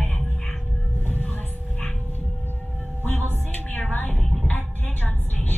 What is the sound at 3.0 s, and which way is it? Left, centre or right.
A woman's voice, left.